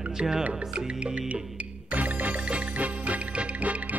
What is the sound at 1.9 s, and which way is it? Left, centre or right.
Music, right.